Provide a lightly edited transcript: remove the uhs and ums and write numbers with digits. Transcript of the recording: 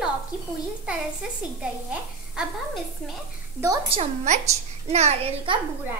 लौकी पूरी तरह से सिक गई है। अब हम इसमें 2 चम्मच नारियल का बूरा।